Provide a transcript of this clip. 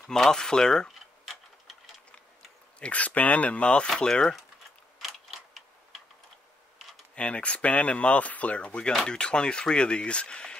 Mouth flare, expand and mouth flare, and expand and mouth flare. We're going to do 23 of these.